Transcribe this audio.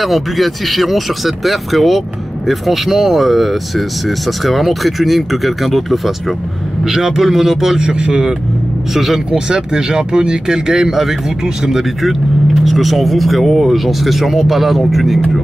En Bugatti Chiron sur cette terre, frérot. Et franchement, ça serait vraiment très tuning que quelqu'un d'autre le fasse, tu vois. J'ai un peu le monopole sur ce jeune concept et j'ai un peu niqué le game avec vous tous, comme d'habitude. Parce que sans vous, frérot, j'en serais sûrement pas là dans le tuning, tu vois.